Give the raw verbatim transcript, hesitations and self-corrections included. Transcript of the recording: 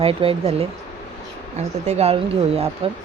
White white झाले आणि तर ते गाळून घेऊया आपण.